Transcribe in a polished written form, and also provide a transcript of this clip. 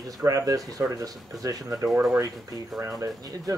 You just grab this, you sort of just position the door to where you can peek around it.